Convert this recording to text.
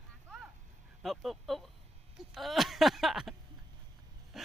Up, up, up.